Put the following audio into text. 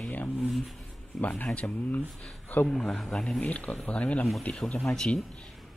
Bản 2.0 là giá niêm yết có giá niêm yết là 1 tỷ 029.